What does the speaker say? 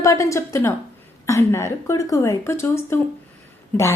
పాఠం చెప్తున్నావు అన్నారు కొడుకు వైపు చూస్తూ.